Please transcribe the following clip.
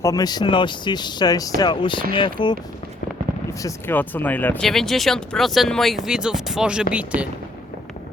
Pomyślności, szczęścia, uśmiechu i wszystkiego, co najlepsze. 90% moich widzów tworzy bity.